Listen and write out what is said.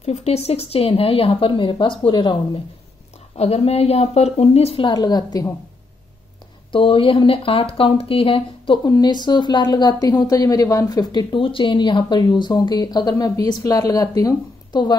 56 chain है यहाँ पर मेरे पास पूरे राउंड में। अगर मैं यहाँ पर 19 फ्लावर लगाती हूँ तो ये हमने 8 काउंट की है, तो 19 फ्लावर लगाती हूँ तो ये मेरी 152 चेन यहाँ पर यूज होंगी। अगर मैं 20 फ्लावर लगाती हूँ तो।